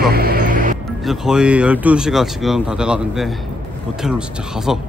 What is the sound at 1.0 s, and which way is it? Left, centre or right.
Speech, centre.